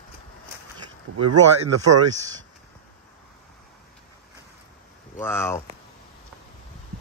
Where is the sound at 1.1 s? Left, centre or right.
Right.